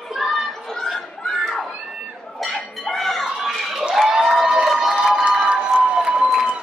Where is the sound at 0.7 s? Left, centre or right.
Centre.